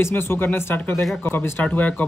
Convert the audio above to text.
इसमें शो करना स्टार्ट कर देगा कब स्टार्ट हुआ है, कब।